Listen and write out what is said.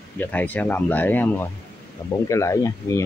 Giờ thầy sẽ làm lễ nha mọi người, làm 4 cái lễ nha. Như.